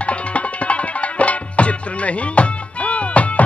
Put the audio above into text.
चित्र नहीं।